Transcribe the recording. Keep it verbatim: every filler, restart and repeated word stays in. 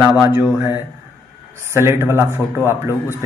अलावा जो है स्लेट वाला फ़ोटो आप लोग उस पर।